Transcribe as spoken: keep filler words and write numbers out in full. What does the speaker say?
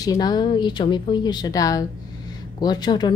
Nó ít chỗ mình phong như sợ đào của cho.